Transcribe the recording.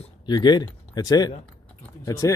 You're good. That's it. Yeah. That's it.